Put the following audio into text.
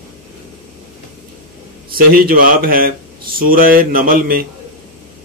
सही जवाब है सूरह नमल में।